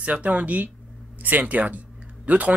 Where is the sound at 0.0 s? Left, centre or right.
Right.